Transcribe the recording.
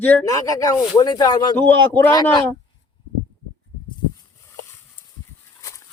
ના કાકા, હું ઉભો નહીં થવા. તું આ કુરાય ને.